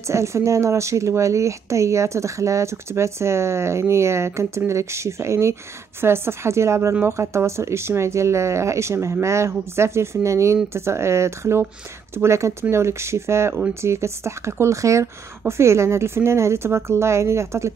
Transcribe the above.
الفنانة رشيد الوالي حتى هي تدخلات وكتبات يعني كنتمنى لك الشفاء، يعني في الصفحة ديالها عبر المواقع التواصل الاجتماعي ديال عائشة مهماه. وبزاف ديال الفنانين دخلوا كتبوا لها كنتمناو لك الشفاء وانت كتستحقي كل خير. وفعلا هاد الفنانة هذه تبارك الله يعني عطات.